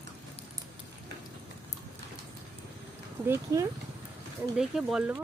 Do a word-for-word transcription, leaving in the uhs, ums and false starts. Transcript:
देखिए देखिए বল্লভ।